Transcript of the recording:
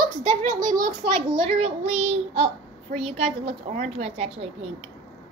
Definitely looks like literally, oh, for you guys it looks orange, but it's actually pink.